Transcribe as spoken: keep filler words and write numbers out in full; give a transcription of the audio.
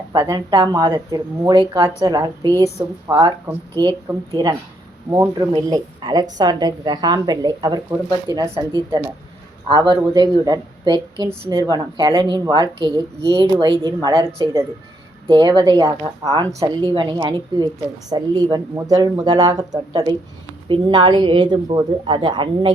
பதினெட்டாம் மாதத்தில் மூளைக்காய்ச்சலால் பேசும், பார்க்கும், கேட்கும் திறன் மூன்றும் இல்லை. அலெக்சாண்டர் கிரகாம்பெல்லை அவர் குடும்பத்தினர் சந்தித்தனர். அவர் உதவியுடன் பெர்கின்ஸ் நிறுவனம் ஹெலனின் வாழ்க்கையை ஏழு வயதில் மலரச் செய்தது. தேவதையாக ஆன் சல்லிவனை அனுப்பி வைத்தது. சல்லிவன் முதல் முதலாகத் தொட்டதை பின்னாளில் எழுதும்போது அது அன்னை.